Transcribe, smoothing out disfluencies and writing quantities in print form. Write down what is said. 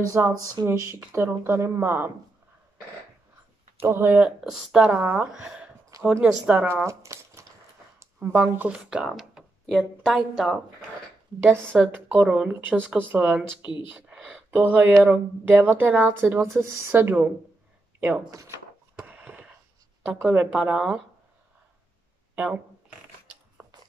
Nejvzácnější, kterou tady mám. Tohle je stará, hodně stará bankovka. Je tajta 10 korun československých. Tohle je rok 1927. Jo. Takhle vypadá. Jo.